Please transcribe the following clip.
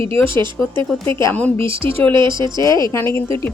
Video শেষ করতে করতে কেমন বৃষ্টি চলে এসেছে। এখানে কিন্তু।